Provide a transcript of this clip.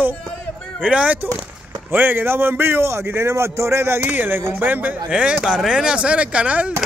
Mira esto. Oye, que estamos en vivo. Aquí tenemos al Torete aquí, el Ecumbembe. Para hacer el canal.